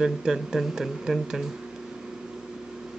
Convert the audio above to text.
Dun dun dun dun dun dun.